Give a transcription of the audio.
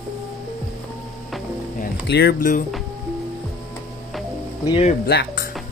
Ayan, clear blue, clear black.